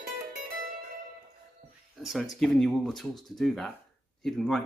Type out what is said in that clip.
So it's giving you all the tools to do that, hidden right